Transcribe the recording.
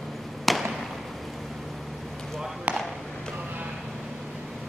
Blocker.